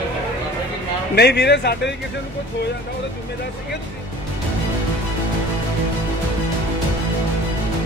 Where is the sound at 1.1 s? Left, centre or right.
Left.